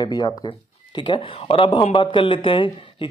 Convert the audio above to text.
भी आपके, ठीक है। और अब हम बात कर लेते हैं कि